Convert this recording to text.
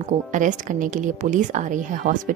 को अरेस्ट करने के लिए पुलिस आ रही है हॉस्पिटल।